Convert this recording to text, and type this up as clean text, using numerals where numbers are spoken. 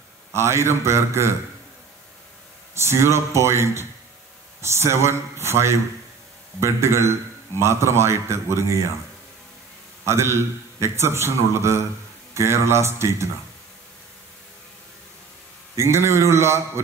1000 പേർക്ക് 0.75 ബെഡുകൾ മാത്രമായിട്ട് ഒതുങ്ങുകയാണ്. അതിൽ എക്സെപ്ഷൻ ഉള്ളത് കേരള സ്റ്റേറ്റിനാണ്. ഇങ്ങനെയുള്ള.